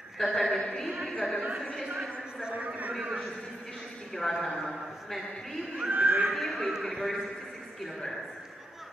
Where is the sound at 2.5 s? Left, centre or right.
Right.